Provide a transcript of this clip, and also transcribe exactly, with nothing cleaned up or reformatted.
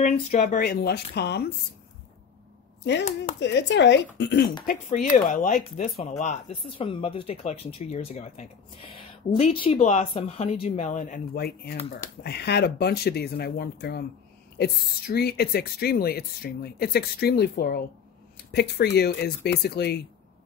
Strawberry, and Lush Palms. Yeah, it's, it's all right. Picked for You. I liked this one a lot. This is from the Mother's Day collection two years ago, I think. Lychee Blossom, Honeydew Melon, and White Amber. I had a bunch of these and I warmed through them. It's street. It's extremely, it's extremely, it's extremely floral. Picked for You is basically